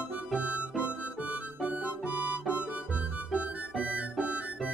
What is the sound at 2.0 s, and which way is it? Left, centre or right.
Harmonica, right.